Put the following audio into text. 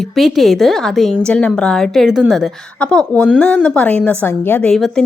Repeat ചെയ്ത് അത് Angel നമ്പറായിട്ട് എഴുതുന്നത്. അപ്പോൾ 1 എന്ന് പറയുന്ന സംഖ്യ ദൈവത്തിന്റെ